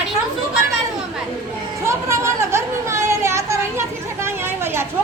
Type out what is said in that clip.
શું કરવાનું અમારે? છોકરાઓને ગરમીમાં આયા, અત્યારે અહીંયાથી છેક અહીંયા આવ્યા.